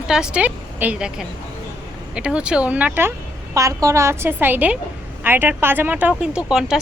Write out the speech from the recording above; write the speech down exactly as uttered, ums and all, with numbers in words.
কন্ট্রাস্টে। এই দেখেন, এটা হচ্ছে ওড়নাটা, পার করা আছে সাইডে, আর এটার পাজামাটাও কিন্তু কন্ট্রাস্ট।